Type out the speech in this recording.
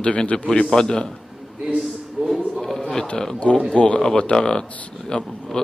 Девендры Пурипада, это Гор Аватара.